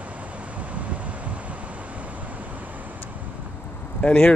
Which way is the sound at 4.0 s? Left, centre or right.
Left.